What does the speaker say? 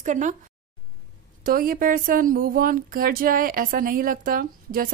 करना। तो ये person move on कर जाए ऐसा नहीं लगता। जैसा।